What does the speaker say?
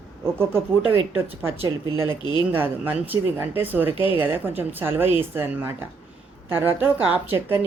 ఒక్కొక్క పూట పెట్టొచ్చు పచ్చళ్ళు పిల్లలకి, ఏం కాదు, మంచిది. అంటే సొరకాయ కదా, కొంచెం చలవ చేస్తుంది అనమాట. తర్వాత ఒక హాఫ్ చెక్కని.